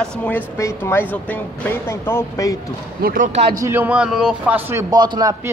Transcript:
Máximo respeito, mas eu tenho peito, então eu peito. No trocadilho, mano, eu faço e boto na pista.